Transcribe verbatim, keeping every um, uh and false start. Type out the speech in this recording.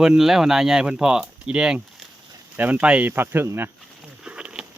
พิ่นแล้วหัวหน้าใหญ่เพิ่นพ่ออีแดง แต่มันไปผักถึงนะ